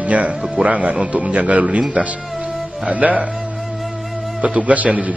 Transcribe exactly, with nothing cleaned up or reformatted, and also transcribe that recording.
Kekurangan untuk menjaga lalu lintas. Ada petugas yang